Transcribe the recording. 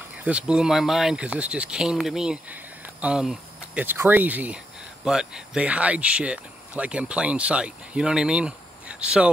This blew my mind because this just came to me. It's crazy, but they hide shit like in plain sight. You know what I mean? So.